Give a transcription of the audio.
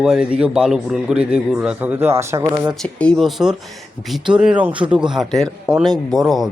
আবার এদিকে বালু পূরণ করে এদিকে গরু রাখা হবে। তো আশা করা যাচ্ছে এই বছর ভিতরের অংশটুকু হাটের অনেক বড় হবে।